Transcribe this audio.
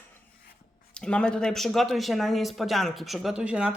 I mamy tutaj przygotuj się na niespodzianki, przygotuj się na